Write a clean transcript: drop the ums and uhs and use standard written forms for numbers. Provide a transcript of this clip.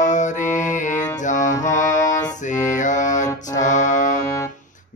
सारे जहां से अच्छा।